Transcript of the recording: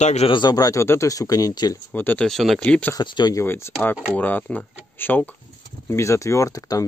Также разобрать вот эту всю канитель. Вот это все на клипсах отстегивается. Аккуратно. Щелк. Без отверток, там.